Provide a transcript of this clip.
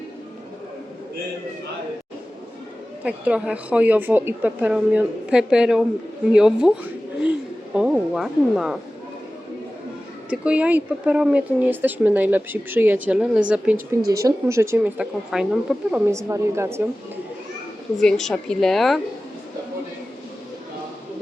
Tak trochę chojowo i peperomiowo. O, ładna. Tylko ja i peperomie to nie jesteśmy najlepsi przyjaciele, ale za 5,50 możecie mieć taką fajną peperomię z wariegacją. Tu większa pilea.